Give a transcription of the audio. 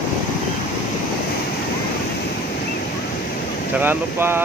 Jangan lupa.